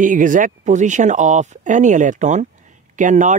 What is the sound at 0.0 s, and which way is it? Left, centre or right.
A man's voice, right.